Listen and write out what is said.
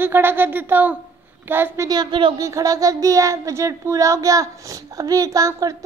खड़ा कर देता हूँ। गैस मैंने यहाँ पे रोकी खड़ा कर दिया है, बजट पूरा हो गया। अभी एक काम करता।